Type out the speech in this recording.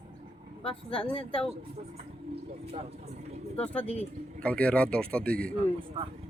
বাস জানি তাও 10টার দিকে। কালকে রাত 10টার দিকে।